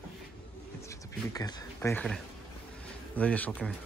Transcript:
Это что-то пиликает. Поехали за вешалками.